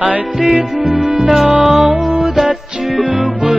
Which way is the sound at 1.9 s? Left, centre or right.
Right.